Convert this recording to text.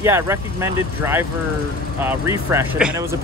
Yeah, recommended driver refresh, and then it was a